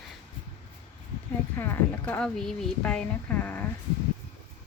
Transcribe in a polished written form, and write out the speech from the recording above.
ใช่ค่ะ แล้วก็เอาหวีหวีไปนะคะ